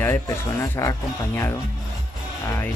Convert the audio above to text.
De personas ha acompañado a